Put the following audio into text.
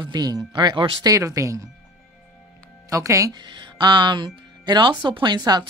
Being, all right, or state of being. Okay. It also points out